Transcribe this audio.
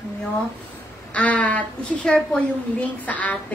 Nyo. At isi-share po yung link sa atin.